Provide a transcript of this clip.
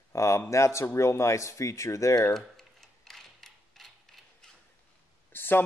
That's a real nice feature there. Some